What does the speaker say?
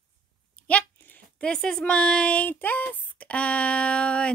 Yeah, this is my desk. And